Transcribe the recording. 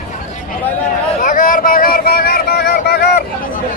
বাগার বাগার বাগার বাগার বাগার।